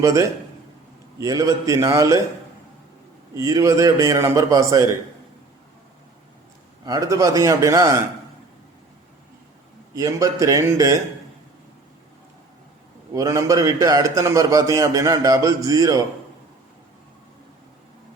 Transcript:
9 74 20 அப்படிங்கிற number pass ஆயிருக்கு. அடுத்து பார்த்தீங்க அப்படின்னா 82. ஒரு நம்பர் விட்டு அடுத்த நம்பர் பார்த்தீங்க அப்படின்னா 00.